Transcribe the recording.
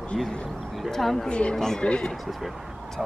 Easy. Tom Cruise. Tom Cruise, that's fair.